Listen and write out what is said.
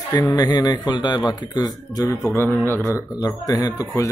Pin में ही नहीं खुलता है, बाकी के जो भी प्रोग्रामिंग में अगर लगते हैं तो खुल।